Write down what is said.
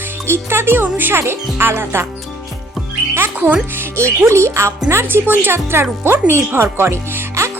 ইত্যাদি অনুসারে আলাদা। এখন এগুলি আপনার জীবনযাত্রার উপর নির্ভর করে। এখন।